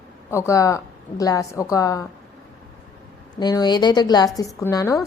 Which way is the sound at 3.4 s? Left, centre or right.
Centre.